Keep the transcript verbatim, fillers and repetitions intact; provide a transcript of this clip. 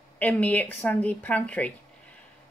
In me ex-Sunday pantry.